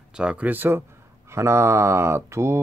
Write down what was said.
자, 그래서 하나, 둘.